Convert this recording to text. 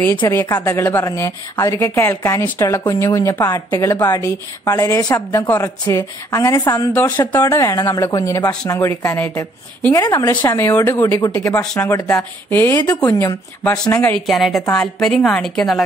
ചെറിയ കഥകൾ പറഞ്ഞ് അവർക്ക് കേൾക്കാൻ ഇഷ്ടമുള്ള കുഞ്ഞു കുഞ്ഞു പാട്ടുകൾ പാടി വളരെ ശബ്ദം കുറച്ച് അങ്ങനെ സന്തോഷത്തോടെ വേണം നമ്മൾ കുഞ്ഞിന് ഭക്ഷണം കൊടുക്കാനായിട്ട്. ഇങ്ങനെ നമ്മൾ ക്ഷമയോടുകൂടി കുട്ടിക്ക് ഭക്ഷണം കൊടുത്താൽ ഏത് കുഞ്ഞും ഭക്ഷണം കഴിക്കാനായിട്ട് താല്പര്യം കാണിക്കും എന്നുള്ള.